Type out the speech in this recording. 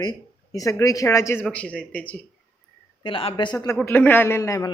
ही सगळी खेळाचीच बक्षीस आहेत त्याची. त्याला अभ्यासातलं कुठलं मिळालेलं नाही मला.